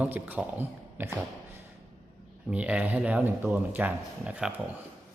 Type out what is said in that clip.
ห้องเก็บของนะครับ มีแอร์ให้แล้วหนึ่งตัวเหมือนกันนะครับผม